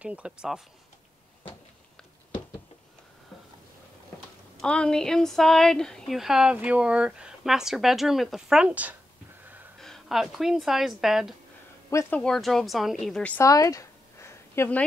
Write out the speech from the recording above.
Clips off. On the inside, you have your master bedroom at the front, a queen size bed with the wardrobes on either side. You have